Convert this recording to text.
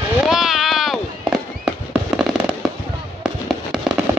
Wow!